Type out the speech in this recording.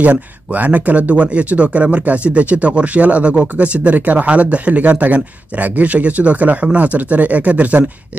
Go-aano kala duwan iyo sidoo kale markaasi dejinta qorshayaal adag oo kaga sii dari kara xaaladda xilligan tagan. Saraakiisha iyo sidoo kale xubnaha sarsare ee ka tirsan.